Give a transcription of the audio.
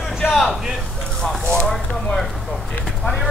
Good job. Come on, Mark, somewhere.